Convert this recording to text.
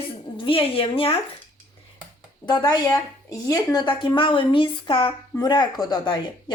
Dwie ziemniak. Dodaję jedno takie małe miska mleko dodaję.